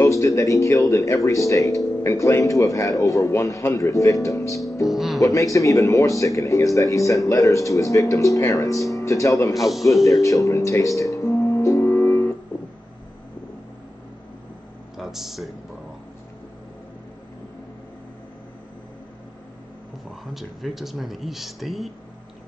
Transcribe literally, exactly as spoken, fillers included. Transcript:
Boasted that he killed in every state and claimed to have had over one hundred victims. Mm. What makes him even more sickening is that he sent letters to his victims' parents to tell them how good their children tasted. That's sick, bro. Over a hundred victims, man, in each state?